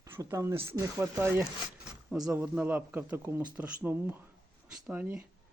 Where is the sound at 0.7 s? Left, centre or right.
Right.